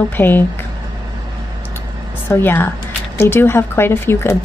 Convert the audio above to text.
Opaque. So yeah, they do have quite a few good